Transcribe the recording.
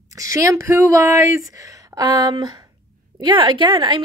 Shampoo wise, yeah, again, I